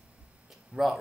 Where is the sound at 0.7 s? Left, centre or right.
Centre.